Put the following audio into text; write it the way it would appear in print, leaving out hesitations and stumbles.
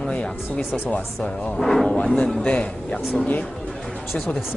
약속이 있어서 왔어요. 왔는데 약속이 취소됐습니다.